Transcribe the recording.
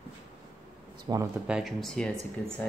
It's one of the bedrooms here. It's a good size.